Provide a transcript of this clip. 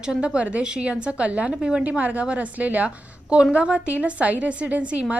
चंद परदेशी यांचं कल्याण भिवंडी मार्गावर असलेल्या कोनगावातील साई रेसिडेन्सी.